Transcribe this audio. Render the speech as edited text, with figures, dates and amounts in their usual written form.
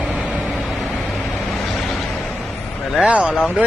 ไปแล้วลองด้วย